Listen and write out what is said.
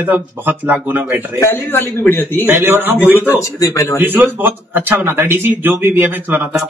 तो बहुत लाख गुना बेटर है। पहले वाली भी बढ़िया थी। पहले वाला, हाँ, वही तो। अच्छे थे पहले वाले। विजुअल्स बहुत अच्छा बनाता है डीसी, जो भी वीएफएक्स बनाता है।